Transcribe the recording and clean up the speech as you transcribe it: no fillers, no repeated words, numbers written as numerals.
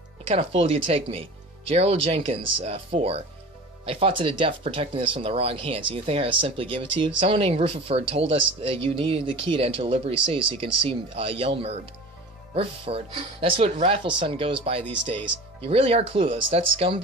What kind of fool do you take me? Gerald Jenkins, 4. I fought to the death protecting this from the wrong hands. You think I would simply give it to you? Someone named Rutherford told us that you needed the key to enter Liberty City so you can see Yelmerb. Rutherford? That's what Raffleson goes by these days. You really are clueless. That